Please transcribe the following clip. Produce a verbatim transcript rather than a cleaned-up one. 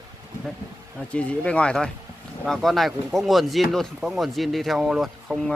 Đấy, chỉ dĩ bên ngoài thôi. Và con này cũng có nguồn zin luôn, có nguồn zin đi theo luôn, không.